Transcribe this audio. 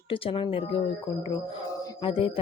ಚೆನ್ನಾಗಿ ನೆರಿಗೆ ಹುಯ್ಕೊಂಡ್ರು. ಅದೇ ಥರ.